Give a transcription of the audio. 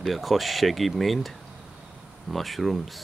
They are called Shaggy Maned mushrooms.